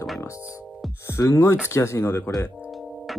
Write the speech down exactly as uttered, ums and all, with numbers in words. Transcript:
と思います。すんごいつきやすいので、これ。